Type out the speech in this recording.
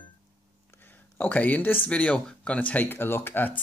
Okay, in this video, I'm going to take a look at